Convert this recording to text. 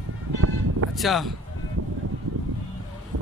আচ্ছা।